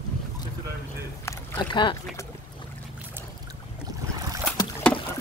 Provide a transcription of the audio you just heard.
Lift it over his head. I can't.